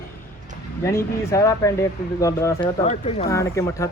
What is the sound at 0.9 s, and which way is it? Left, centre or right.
Speech, centre.